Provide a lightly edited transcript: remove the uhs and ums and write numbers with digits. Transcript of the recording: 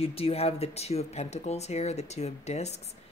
You do have the Two of Pentacles here, the Two of Discs.